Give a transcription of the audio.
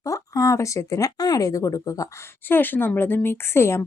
ആവശ്യത്തിന് ആഡ് ചെയ്ത് കൊടുക്കുക. ശേഷം നമ്മളത് മിക്സ് ചെയ്യാൻ.